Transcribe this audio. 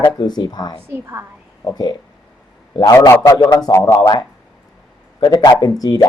ก็คือ 4 พาย 4 พาย โอเค แล้วเราก็ยกทั้งสองรอไว้ ก็จะกลายเป็น g.